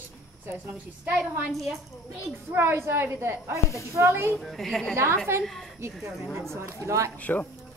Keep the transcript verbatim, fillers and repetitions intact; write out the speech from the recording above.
So as long as you stay behind here, big throws over the over the trolley, you'll be laughing. You can go around that side if you like. Sure.